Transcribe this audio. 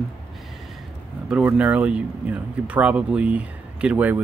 But ordinarily, you could probably get away with